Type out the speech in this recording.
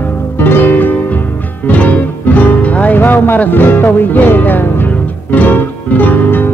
Ahí va Omarcito Villegas.